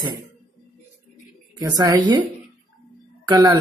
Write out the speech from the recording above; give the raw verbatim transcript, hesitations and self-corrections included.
है। कैसा है ये? कलरलेस।